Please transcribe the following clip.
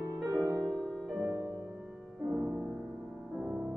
(no speech)